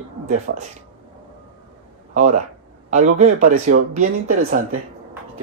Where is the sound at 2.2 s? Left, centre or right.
Right.